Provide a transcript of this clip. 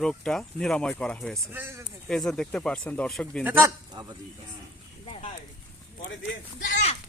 রোগটা নিরাময় করা হয়েছে। এই যে দেখতে পাচ্ছেন দর্শক বিন্দু।